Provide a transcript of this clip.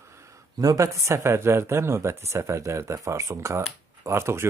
Növbəti səfərlərdə farsunka artıq.